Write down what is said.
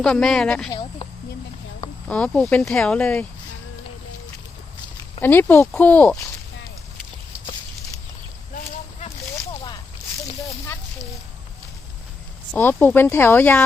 กว่าแม่แล้ว เป็นแถวสิยืนเป็นแถวสิ อ๋อ ปลูกเป็นแถวเลย อันนี้ปลูกคู่ ใช่ ลองทำดูเพราะว่าเพิ่งเริ่มหัดปลูก อ๋อ ปลูกเป็นแถวยาว